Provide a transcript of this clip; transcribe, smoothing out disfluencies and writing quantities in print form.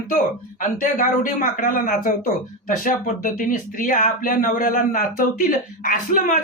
आणतो आणि ते गारुडी माकडाला नाचवतो, तशा पद्धतीने स्त्रिया आपल्या नवऱ्याला नाचवतील असलं माझं.